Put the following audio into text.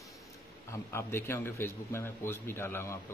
आप देखे होंगे फेसबुक में मैं पोस्ट भी डाला हूँ आप।